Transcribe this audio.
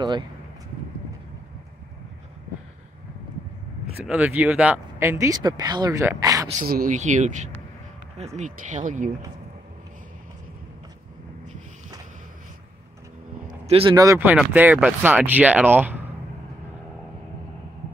It's another view of that. And these propellers are absolutely huge. Let me tell you. There's another plane up there, but it's not a jet at all.